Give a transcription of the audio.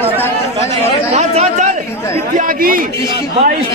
चल चल चल कितनी आ गई? 22।